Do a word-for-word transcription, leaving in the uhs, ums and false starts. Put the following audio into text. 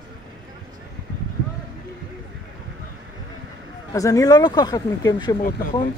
אז אני לא לוקחת מכם שמות, נכון?